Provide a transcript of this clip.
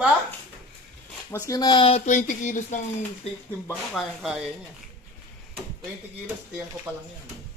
Ba? Maski na 20 kilos lang timbang ko, kayang-kaya niya. 20 kilos, tiyan ko pa lang yan.